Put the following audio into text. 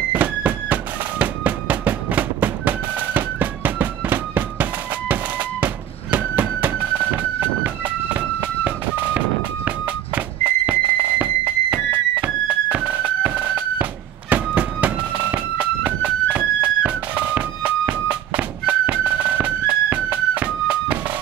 (no speech)